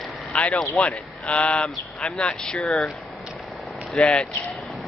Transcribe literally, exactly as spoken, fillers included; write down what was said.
I don't want it. Um, I'm not sure that.